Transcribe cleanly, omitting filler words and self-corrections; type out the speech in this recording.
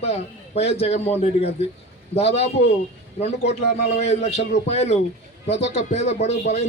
YS Jaganmohan Reddy గారిది. దాదాపు 2,45,00,000 రూపాయలు ప్రతి ఒక్క పేద బడుగు బలహీన.